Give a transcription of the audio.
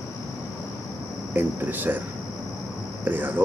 Entre ser predador.